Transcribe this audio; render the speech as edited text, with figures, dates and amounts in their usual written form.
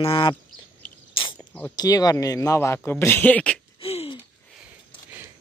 अब के गर्ने, नभएको ब्रेक।